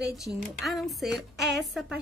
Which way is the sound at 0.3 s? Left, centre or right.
Centre.